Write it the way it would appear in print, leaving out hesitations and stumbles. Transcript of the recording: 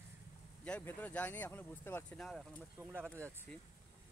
যাই হোক, ভেতরে যাইনি, এখনও বুঝতে পারছি না। আর এখন আমরা চোখ লাগাতে যাচ্ছি।